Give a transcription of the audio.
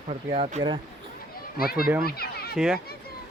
ફરતી આ અત્યારે મચ્છુ ડેમ છીએ.